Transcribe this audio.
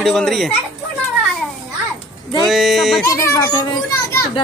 Video बन रही है। देख सब बच्चे देख बैठे हुए।